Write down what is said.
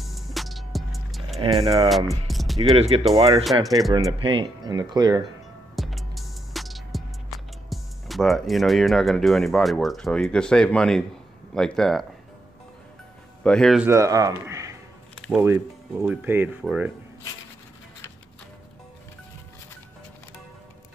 And you could just get the water sandpaper and the paint and the clear. But you know, you're not going to do any body work, so you could save money like that. But here's the what we paid for it.